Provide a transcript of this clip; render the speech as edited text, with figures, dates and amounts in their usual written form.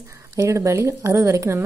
ஐயோட வேல்யூ 60 வரைக்கும் நம்ம.